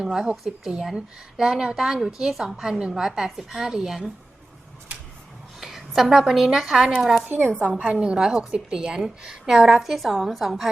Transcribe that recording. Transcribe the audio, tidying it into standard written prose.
2,160 เหรียญ และแนวต้านอยู่ที่ 2,185 เหรียญ สำหรับวันนี้นะคะ แนวรับที่ 1 2,160 เหรียญ แนวรับที่ 2